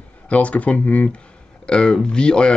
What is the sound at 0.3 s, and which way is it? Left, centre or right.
Speech, left.